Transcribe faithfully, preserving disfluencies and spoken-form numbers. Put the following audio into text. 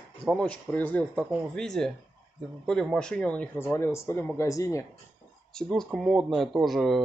Звоночек привезли вот в таком виде. Где-то то ли в машине он у них развалился, то ли в магазине. Сидушка модная тоже.